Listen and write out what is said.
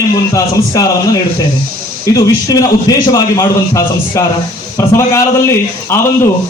ಎಂಬುವಂತಹ ಸಂಸ್ಕಾರವನ್ನು ನೀಡುತ್ತೇವೆ. ಇದು ವಿಷ್ಣುವಿನ ಉದ್ದೇಶವಾಗಿ ಮಾಡುವಂತಹ ಸಂಸ್ಕಾರ. ಪ್ರಸವ ಕಾಲದಲ್ಲಿ ಆ ಒಂದು.